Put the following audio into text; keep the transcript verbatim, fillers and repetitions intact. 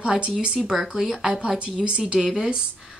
Applied to U C Berkeley, I applied to U C Davis,